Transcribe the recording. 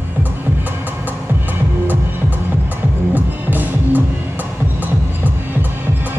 (no speech)